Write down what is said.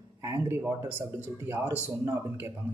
Angry waters அப்படின்னு சொல்லிட்டு யார் சொன்னா அப்படின்னு கேட்பாங்க.